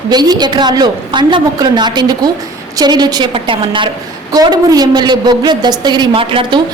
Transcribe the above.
1000 ఎకరాల్లో పండ్ల మొక్కలు నాటేందుకు చర్యలు చేపట్టామన్నారు. కోడుమూరు ఎమ్మెల్యే బొగ్గుల దస్తగిరి మాట్లాడుతూ